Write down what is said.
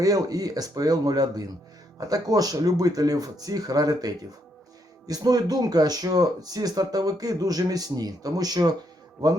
і SPL 01, а також любителів цих раритетів. Існує думка, що ці стартовики дуже міцні, тому що вони